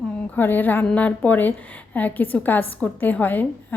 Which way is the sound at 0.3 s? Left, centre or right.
Left.